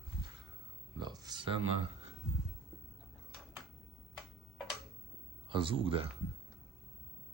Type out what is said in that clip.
Да, сцена. А звук де?